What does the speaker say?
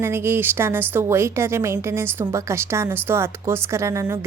ನನಗೆ ಇಷ್ಟ ಅನ್ನಿಸ್ತು. ವೈಟ್ ಆದರೆ ಮೇಂಟೆನೆನ್ಸ್ ತುಂಬ ಕಷ್ಟ ಅನ್ನಿಸ್ತು. ಅದಕ್ಕೋಸ್ಕರ ನಾನು.